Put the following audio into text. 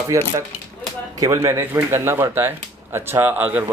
काफ़ी हद तक केबल मैनेजमेंट करना पड़ता है। अच्छा, अगर।